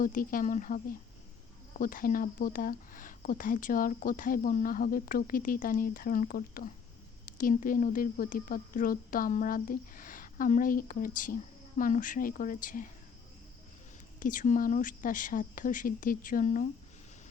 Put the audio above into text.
গতি কেমন হবে, কোথায় নাব্যতা, কোথায় জ্বর, কোথায় বন্যা হবে, প্রকৃতি তা নির্ধারণ করত। কিন্তু এ নদীর গতিপথ রোধ তো আমরাই করেছি, মানুষরাই করেছে। কিছু মানুষ তার স্বার্থ সিদ্ধির জন্য।